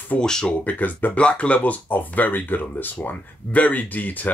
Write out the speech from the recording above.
For sure, because the black levels are very good on this one. Very detailed.